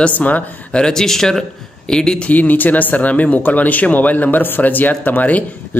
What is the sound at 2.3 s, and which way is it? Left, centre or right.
Speech, left.